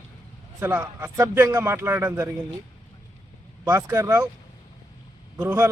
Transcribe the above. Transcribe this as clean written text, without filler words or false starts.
అసలు అసభ్యంగా మాట్లాడడం జరిగింది. భాస్కర్ రావు గృహ.